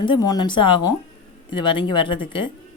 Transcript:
3 நிமிஷம் ஆகும் இது வதங்கி வர்றதுக்கு.